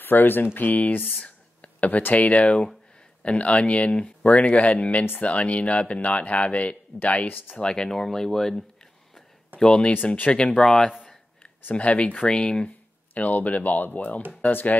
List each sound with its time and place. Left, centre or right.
0.0 s speech: left
7.5 s speech: centre
11.7 s speech: left